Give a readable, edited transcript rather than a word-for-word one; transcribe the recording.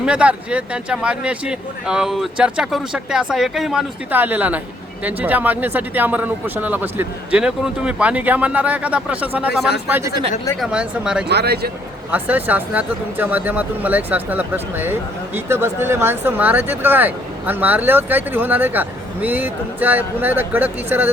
जिम्मेदार जे त्यांच्या मागण्याशी चर्चा करू शकते असा एकही माणूस तिथं आलेला नाही. त्यांची ज्या मागणीसाठी ते आमरण उपोषणाला बसलेत, जेणेकरून तुम्ही पाणी घ्या म्हणणारा एखादा प्रशासनाचा माणूस पाहिजे की नाही? ठरलंय का माणसं मारायचे? मारायचे. असं शासनाचं तुमच्या माध्यमातून मला एक शासनाला प्रश्न आहे की इथं बसलेले माणसं मारायचेत का काय आणि मारल्यावर काहीतरी होणार आहे का? मी तुमच्या पुन्हा एकदा कडक इशारा.